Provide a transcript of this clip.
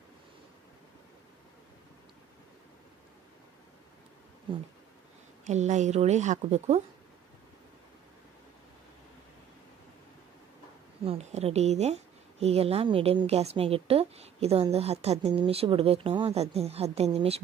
ನೋಡಿ, ಎಲ್ಲ ಈರುಳ್ಳಿ ಹಾಕಬೇಕು. ನೋಡಿ, ರೆಡಿ ಇದೆ. ಈಗೆಲ್ಲ ಮೀಡಿಯಮ್ ಗ್ಯಾಸ್ ಮ್ಯಾಗಿಟ್ಟು ಇದೊಂದು 10-15 ನಿಮಿಷ ಬಿಡಬೇಕು ನಾವು. ಒಂದು 15 ನಿಮಿಷ.